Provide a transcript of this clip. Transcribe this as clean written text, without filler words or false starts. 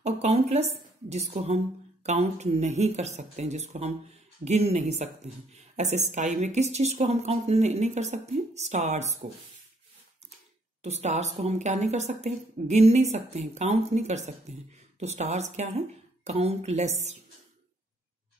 और काउंटलेस जिसको हम काउंट नहीं कर सकते हैं, जिसको हम गिन नहीं सकते हैं। ऐसे स्काई में किस चीज को हम काउंट नहीं कर सकते हैं? स्टार्स को। तो स्टार्स को हम क्या नहीं कर सकते हैं? गिन नहीं सकते हैं, काउंट नहीं कर सकते हैं। तो स्टार्स क्या है? काउंटलेस।